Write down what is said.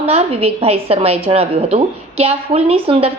વિવેકભાઈ શર્માએ જણાવ્યું હતું કે આ ફૂલની સુંદર.